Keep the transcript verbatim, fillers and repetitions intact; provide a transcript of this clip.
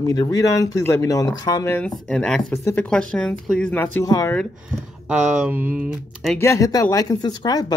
Me to read on, please let me know in the comments and ask specific questions, please, not too hard. Um, and yeah, hit that like and subscribe button.